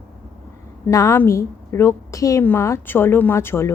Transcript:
নামি রক্ষে মা চলো মা চলো।